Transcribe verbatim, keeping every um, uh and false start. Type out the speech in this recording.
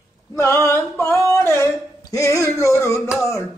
நான் பாட இன்றொரு நாள்.